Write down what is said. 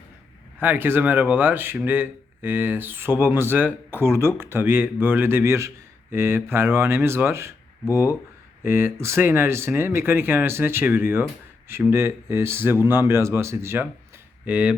Herkese merhabalar. Şimdi sobamızı kurduk. Tabii böyle de bir pervanemiz var. Bu ısı enerjisini mekanik enerjisine çeviriyor. Şimdi size bundan biraz bahsedeceğim.